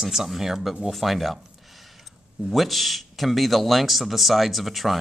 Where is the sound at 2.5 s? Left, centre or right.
Centre.